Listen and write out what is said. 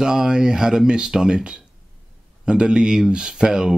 Eye had a mist on it, and the leaves fell.